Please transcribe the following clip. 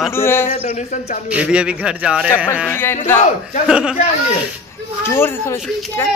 ये भी अभी घर जा रहे हैं। चप्पल भूल गया इनका। जोर से।